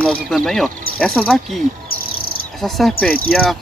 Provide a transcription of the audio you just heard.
Nossa também, ó. Essa daqui, essa serpente e a